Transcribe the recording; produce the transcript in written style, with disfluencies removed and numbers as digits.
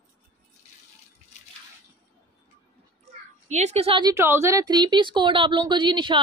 ये इसके साथ जी ट्राउज़र है, 3 पीस कोट आप लोगों को जी निशात।